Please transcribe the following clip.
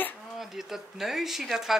Oh, dat neusje dat gaat.